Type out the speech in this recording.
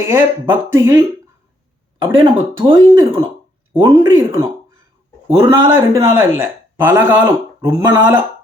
பக்தியில் அப்படியே நம்ம தோய்ந்து இருக்கணும், ஒன்றி இருக்கணும். ஒரு நாளா ரெண்டு நாளா இல்லை, பல காலம், ரொம்ப நாளா.